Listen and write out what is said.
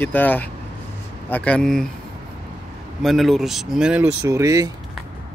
Kita akan menelusuri.